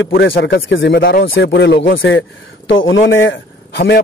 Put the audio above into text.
पूरे सर्कस के जिम्मेदारों से, पूरे लोगों से, तो उन्होंने हमें।